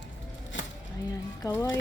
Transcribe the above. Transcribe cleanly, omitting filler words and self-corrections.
Ayan, kaway.